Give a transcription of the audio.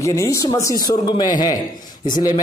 लेकिन यीशु मसीह स्वर्ग में है। इसलिए।